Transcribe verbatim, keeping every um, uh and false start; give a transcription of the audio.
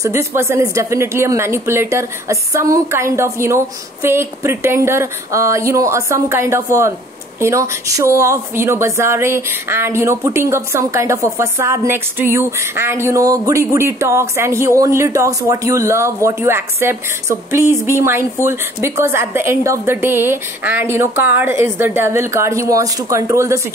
So this person is definitely a manipulator, a some kind of, you know, fake pretender, uh, you know, a some kind of a, you know, show off, you know, bazaare, and, you know, putting up some kind of a facade next to you, and, you know, goody goody talks, and he only talks what you love, what you accept. So please be mindful, because at the end of the day, and, you know, card is the devil card. He wants to control the situation.